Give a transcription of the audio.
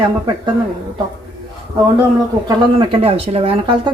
ആകുമ്പോൾ പെട്ടെന്ന് വേവും കേട്ടോ. അതുകൊണ്ട് നമ്മൾ കുക്കറിലൊന്നും വെക്കേണ്ട ആവശ്യമില്ല. വേനൽക്കാലത്തൊക്കെ.